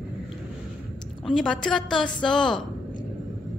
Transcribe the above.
언니 마트 갔다 왔어.